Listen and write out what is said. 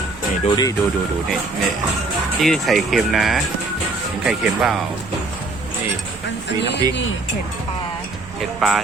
นี่ดูดิดูดูดูนี่นี่ นี่คือไข่เค็มนะ เห็นไข่เค็มเปล่า นี่ มีน้ำพริก เห็ดปลา เห็ดปลา